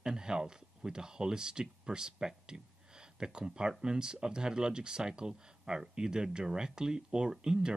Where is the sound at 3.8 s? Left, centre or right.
Centre.